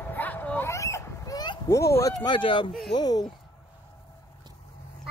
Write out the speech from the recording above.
Uh-oh. Whoa, that's my job. Whoa.